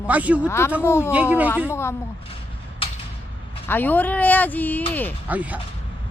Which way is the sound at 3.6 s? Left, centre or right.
Centre.